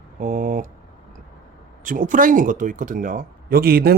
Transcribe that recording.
지금 오프라인인 것도 있거든요. 여기는.